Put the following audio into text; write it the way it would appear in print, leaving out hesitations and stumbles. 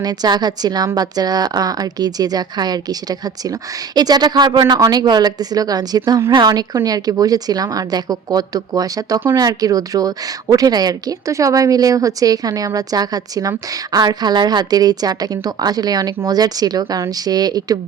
চা খাচ্ছিলাম, বাচ্চারা আর কি যে যা খায় আর কি সেটা খাচ্ছিল। এই চাটা খাওয়ার পর না অনেক ভালো লাগতেছিল, কারণ যেহেতু আমরা অনেকক্ষণই আর কি বসেছিলাম। আর দেখো কত কুয়াশা, তখনও আর কি রৌদ্র ওঠে নাই আর কি। তো সবাই মিলে হচ্ছে এখানে আমরা চা খাচ্ছিলাম। আর খালার হাতের এই চাটা কিন্তু আসলে অনেক মজার ছিল, কারণ সে একটু